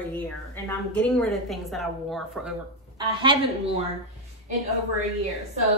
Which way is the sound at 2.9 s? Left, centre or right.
Centre.